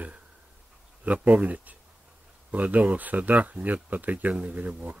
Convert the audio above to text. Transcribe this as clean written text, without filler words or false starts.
Запомните, в плодовых садах нет патогенных грибов.